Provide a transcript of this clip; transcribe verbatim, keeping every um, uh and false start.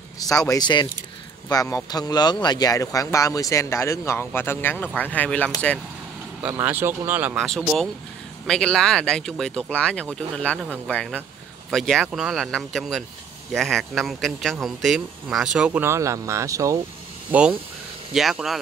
sáu bảy xăng ti mét. Và một thân lớn là dài được khoảng ba mươi xăng ti mét đã đứng ngọn, và thân ngắn là khoảng hai mươi lăm xăng ti mét. Và mã số của nó là mã số bốn. Mấy cái lá là đang chuẩn bị tuột lá nha cô chú, nên lá nó vàng vàng đó. Và giá của nó là năm trăm nghìn. Giả hạt năm cánh trắng hồng tím, mã số của nó là mã số bốn, giá của nó là